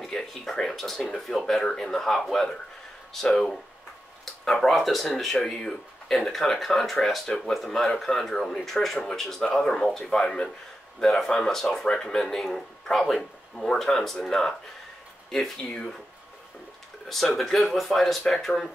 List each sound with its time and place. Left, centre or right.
0.0 s speech: centre
11.1 s speech: centre
15.7 s speech: centre
17.4 s speech: centre